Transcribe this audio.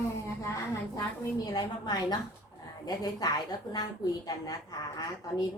นะคะ อาหารเช้าก็ไม่มีอะไรมากมายเนาะเดี๋ยวสายๆก็นั่งคุยกันนะคะ ตอนนี้